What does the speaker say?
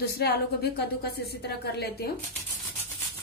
दूसरे आलू को भी कद्दूकस इसी तरह कर लेती हूँ।